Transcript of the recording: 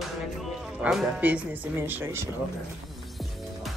I'm business administration. Okay.